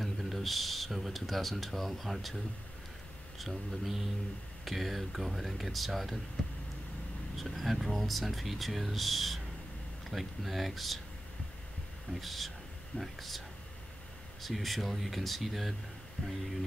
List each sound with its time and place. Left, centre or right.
0.0 s speech: centre
7.3 s speech: centre
12.1 s speech: centre
14.4 s speech: centre
16.2 s speech: left